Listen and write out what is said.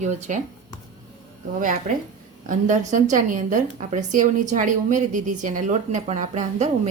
ગયો છે. તો હવે આપણે અંદર સંચાની અંદર આપણે સેવની જાળી ઉમેરી દીધી છે અને લોટને પણ આપણે અંદર ઉમેરી.